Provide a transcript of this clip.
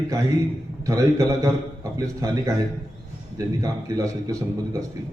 काही ठराविक कलाकार आपले स्थानिक आहेत, ज्यांनी काम केलं असेल किंवा संबंधित असतील.